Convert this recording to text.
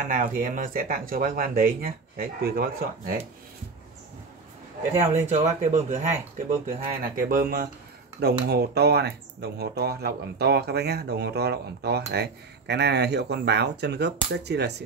Nào thì em sẽ tặng cho bác van đấy nhá. Đấy, tùy các bác chọn đấy. Tiếp theo lên cho bác cây bơm thứ hai. Cây bơm thứ hai là cây bơm đồng hồ to này, đồng hồ to lọc ẩm to các bác nhé, đồng hồ to lọc ẩm to. Đấy, cái này là hiệu con báo, chân gấp rất chi là xịn.